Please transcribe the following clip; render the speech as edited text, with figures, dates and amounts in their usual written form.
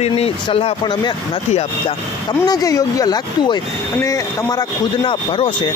સલાહ પણ અમે નથી આપતા. તમને જે યોગ્ય લાગતું હોય અને તમારા ખુદના ભરોસે.